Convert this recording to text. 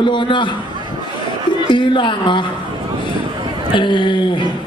Lona ilanga.